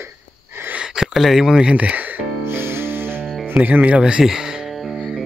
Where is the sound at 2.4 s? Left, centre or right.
Right.